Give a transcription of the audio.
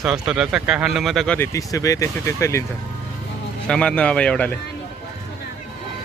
सस्तो रहेछ काठमाडौँमा त कति 30 रुपियाँ त्यस्तै त्यस्तै लिन्छ। समात्नु अब एउटाले।